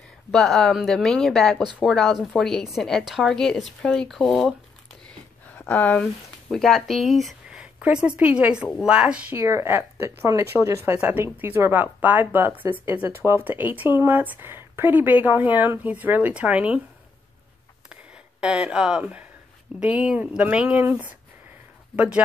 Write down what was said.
But the Minion bag was $4.48 at Target. It's pretty cool. We got these Christmas PJs last year from the Children's Place. I think these were about $5. This is a 12 to 18 months. Pretty big on him. He's really tiny. And the Minions